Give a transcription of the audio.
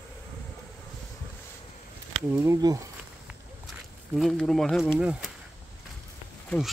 요 정도로만 해놓으면, 아유.